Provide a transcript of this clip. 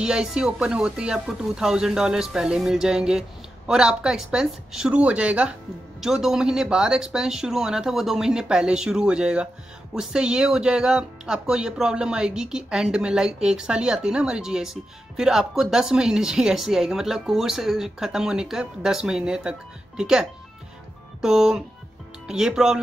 GIC open होते ही आपको $2000 पहले मिल जाएंगे और आपका एक्सपेंस शुरू हो जाएगा। जो 2 महीने बाद एक्सपेंस शुरू होना था वो 2 महीने पहले शुरू हो जाएगा। उससे ये हो जाएगा, आपको ये प्रॉब्लम आएगी कि एंड में लाइक एक साल ही आती है ना हमारी GIC, फिर आपको 10 महीने GIC आएगी, मतलब कोर्स ख़त्म होने के 10 महीने तक, ठीक है। तो ये प्रॉब्लम।